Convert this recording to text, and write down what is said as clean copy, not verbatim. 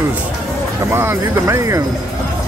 Come on, you the man.